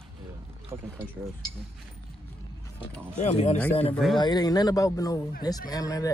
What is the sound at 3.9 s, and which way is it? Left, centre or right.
Speech, centre.